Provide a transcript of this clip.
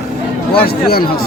বয়স জুয়ান।